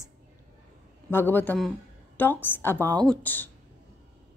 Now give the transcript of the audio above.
Bhagavatam talks about.